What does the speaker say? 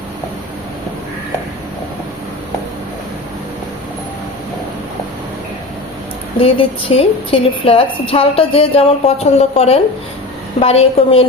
দিয়ে দিচ্ছি chilli flakes. ঝালটা যে যেমন পছন্দ করেন বাড়িয়ে কমিয়ে।